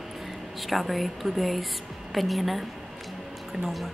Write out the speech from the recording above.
Strawberry, blueberries, banana, granola.